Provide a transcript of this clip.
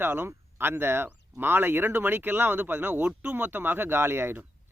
அந்த மாலை 2 மணிக்கெல்லாம் வந்து பார்த்திங்கன்னா ஒட்டு மொத்தமாக காலி ஆகிடும்.